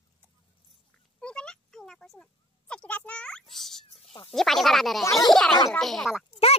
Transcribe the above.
मी पण ना, नाही, नको. जी पाटील. चला.